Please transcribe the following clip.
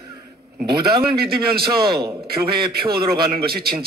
무당을 믿으면서 교회에 표 들어가는 것이 진짜.